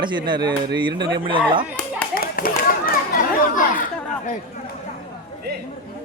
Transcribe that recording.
கடைசி என்ன 2 நிமிடங்களா?